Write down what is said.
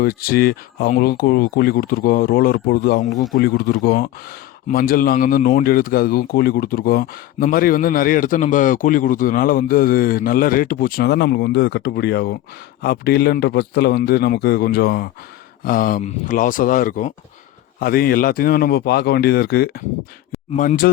வச்சு அவங்களுக்கும் கூலி கொடுத்துருக்கோம். ரோலர் போடுறது அவங்களுக்கும் கூலி கொடுத்துருக்கோம். மஞ்சள் நாங்கள் வந்து நோண்டி எடுத்துக்கு அதுக்கும் கூலி கொடுத்துருக்கோம். இந்த மாதிரி வந்து நிறைய இடத்த நம்ம கூலி கொடுத்ததுனால வந்து அது நல்ல ரேட்டு போச்சுன்னா தான் நம்மளுக்கு வந்து அது கட்டுப்படி ஆகும். அப்படி இல்லைன்ற பட்சத்தில் வந்து நமக்கு கொஞ்சம் லாஸாக தான் இருக்கும். அதையும் எல்லாத்தையும் நம்ம பார்க்க வேண்டியதாக இருக்குது. மஞ்சள்.